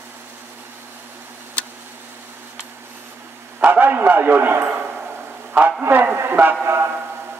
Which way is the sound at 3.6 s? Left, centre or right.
Right.